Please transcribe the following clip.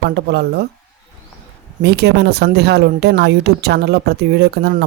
పంట పొలాల్లో. మీకేమైనా సందేహాలు ఉంటే నా యూట్యూబ్ ఛానల్లో ప్రతి వీడియో కింద నా